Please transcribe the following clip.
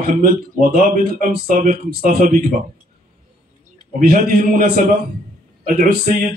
محمد وضابط الأمن السابق مصطفى بيكبا. وبهذه المناسبة أدعو السيد.